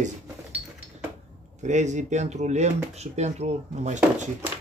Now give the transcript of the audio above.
Frezii pentru lemn și pentru nu mai știu ce.